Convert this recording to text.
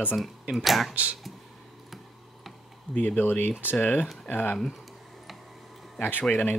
Doesn't impact the ability to actuate any of